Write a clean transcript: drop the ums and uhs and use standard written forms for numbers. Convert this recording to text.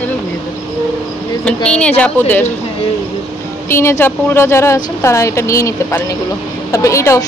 মানে টিনেজ আপুদের, টিনেজ আপুরা যারা আছেন তারা এটা নিয়ে নিতে পারেন এগুলো। তারপর এটাও।